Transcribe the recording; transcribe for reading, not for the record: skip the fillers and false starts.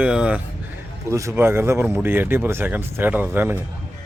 புதுசு பார்க்குறது, அப்புறம் முடியாட்டி அப்புறம் செகண்ட்ஸ் தேடுறது தானுங்க.